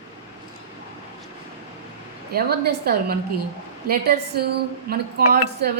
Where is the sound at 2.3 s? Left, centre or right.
Right.